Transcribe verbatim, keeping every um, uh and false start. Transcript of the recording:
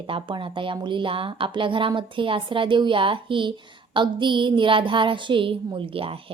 आपण आता या मुलीला आपल्या घरामध्ये आसरा देऊया. ही अगदी निराधार अशी मुलगी आहे.